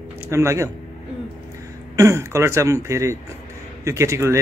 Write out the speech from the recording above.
राम्रो लाग्यो? कलर चाहिँ फेरि यो केटीको।